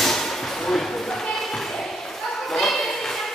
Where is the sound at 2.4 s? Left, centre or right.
Centre.